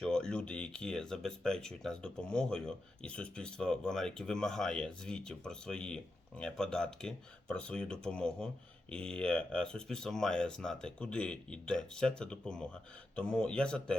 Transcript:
Що люди, які забезпечують нас допомогою, і суспільство в Америці вимагає звітів про свої податки, про свою допомогу, і суспільство має знати, куди йде вся ця допомога. Тому я за те.